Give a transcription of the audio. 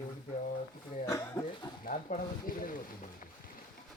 तेव्हा तिकडे म्हणजे लहानपणापासून तिकडेच होते.